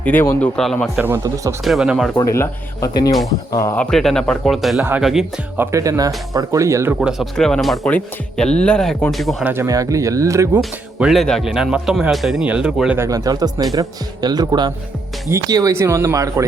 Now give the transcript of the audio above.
ಇದೇ ಒಂದು ಪ್ರಾಬ್ಲಮ್ ಆಗ್ತಾ ಇರುವಂಥದ್ದು. ಸಬ್ಸ್ಕ್ರೈಬನ್ನು ಮಾಡ್ಕೊಂಡಿಲ್ಲ ಮತ್ತು ನೀವು ಅಪ್ಡೇಟನ್ನು ಪಡ್ಕೊಳ್ತಾ ಇಲ್ಲ. ಹಾಗಾಗಿ ಅಪ್ಡೇಟನ್ನು ಪಡ್ಕೊಳ್ಳಿ, ಎಲ್ಲರೂ ಕೂಡ ಸಬ್ಸ್ಕ್ರೈಬನ್ನು ಮಾಡ್ಕೊಳ್ಳಿ. ಎಲ್ಲರ ಅಕೌಂಟಿಗೂ ಹಣ ಜಮೆ ಆಗಲಿ, ಎಲ್ರಿಗೂ ಒಳ್ಳೇದಾಗಲಿ. ನಾನು ಮತ್ತೊಮ್ಮೆ ಹೇಳ್ತಾ ಇದ್ದೀನಿ, ಎಲ್ರಿಗೂ ಒಳ್ಳೇದಾಗಲಿ ಅಂತ ಹೇಳ್ತಾ ಸ್ನೇಹಿತರೆ, ಎಲ್ಲರೂ ಕೂಡ eKYC ಒಂದು ಮಾಡ್ಕೊಳ್ಳಿ.